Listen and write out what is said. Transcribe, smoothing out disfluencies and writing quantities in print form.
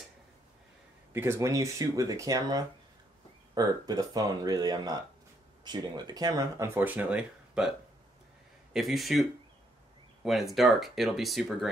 Because when you shoot with a camera, or with a phone really, I'm not shooting with the camera, unfortunately, but if you shoot when it's dark, it'll be super grainy.